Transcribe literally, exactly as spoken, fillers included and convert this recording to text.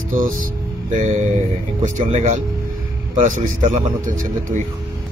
De, en cuestión legal para solicitar la manutención de tu hijo.